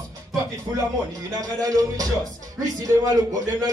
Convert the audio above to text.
Pocket full of money, in a God alone we trust. We see them a look, but them not.